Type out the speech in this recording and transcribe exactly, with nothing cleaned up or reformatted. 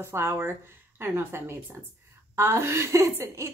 Flower. I don't know if that made sense. Uh, it's an eighth.